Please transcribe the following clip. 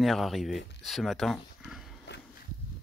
Dernière arrivée ce matin.